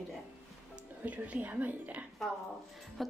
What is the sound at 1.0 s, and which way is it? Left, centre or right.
A woman's voice, right.